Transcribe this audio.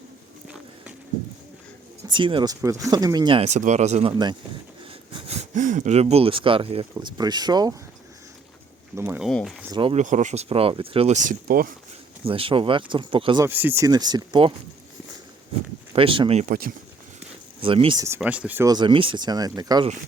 Ціни розповідав, вони міняються два рази на день. Вже були скарги, я колись прийшов. Думаю, о, зроблю хорошу справу. Відкрилось Сільпо, зайшов Вектор, показав всі ціни в Сільпо. Пише мені потім за місяць, бачите, всього за місяць, я навіть не кажу.